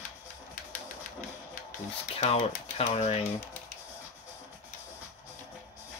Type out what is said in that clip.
He's countering.